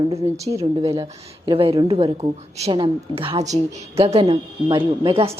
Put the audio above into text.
నుంచి 2022 వరకు క్షణం, ఘాజీ, గగనం మరియు మెగాస్టార్.